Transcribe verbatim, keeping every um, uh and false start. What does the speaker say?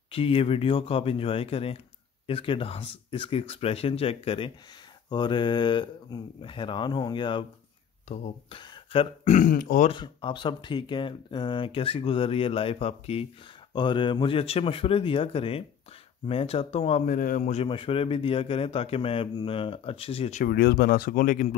कि ये वीडियो को आप इंजॉय करें, इसके डांस, इसके एक्सप्रेशन चेक करें और हैरान होंगे आप। तो खैर, और आप सब ठीक हैं? कैसी गुजर रही है लाइफ आपकी? और मुझे अच्छे मशवरे दिया करें, मैं चाहता हूँ आप मेरे मुझे मशवरे भी दिया करें ताकि मैं अच्छी सी अच्छी वीडियोस बना सकूँ। लेकिन।